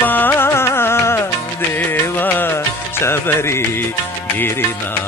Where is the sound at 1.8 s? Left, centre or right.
Left.